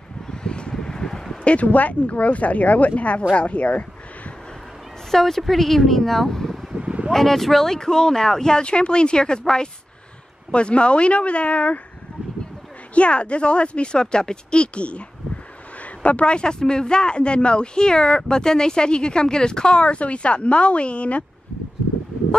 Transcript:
It's wet and gross out here. I wouldn't have her out here. So it's a pretty evening though. And it's really cool now. Yeah, the trampoline's here because Bryce was mowing over there. Yeah, this all has to be swept up. It's icky. But Bryce has to move that and then mow here. But then they said he could come get his car, so he stopped mowing.